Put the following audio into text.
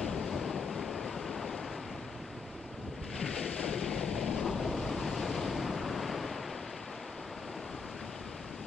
(no speech)